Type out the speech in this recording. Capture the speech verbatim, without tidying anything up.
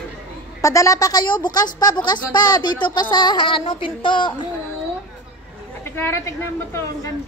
Padala pa kayo, bukas pa, bukas pa. Dito pa sa ano, pinto. Ate Clara, tignan mo to. Ang ganda.